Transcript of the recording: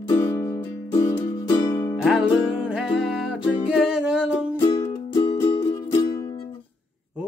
I learned how to get along.